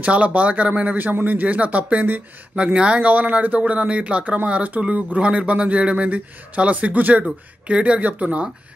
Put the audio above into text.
చాలా బాధాకరమైన విషయం. నేను చేసిన తప్పేంది? నాకు న్యాయం కావాలని అడిగితే కూడా నన్ను ఇట్లా అక్రమ అరెస్టులు, గృహ నిర్బంధం చేయడం ఏంది? చాలా సిగ్గుచేటు. కేటీఆర్ చెప్తున్నా.